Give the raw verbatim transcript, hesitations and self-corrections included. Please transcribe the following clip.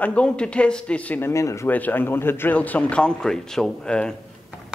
I'm going to test this in a minute with, I'm going to drill some concrete. So uh,